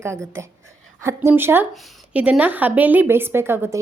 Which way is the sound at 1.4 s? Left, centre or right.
Right.